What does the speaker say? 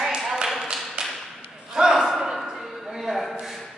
Right, Ellie. I'm just gonna do. Oh yeah.